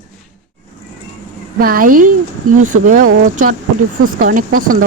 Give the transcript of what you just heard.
ভাই ইউসুফে ও চটপটি ফুচকা অনেক পছন্দ।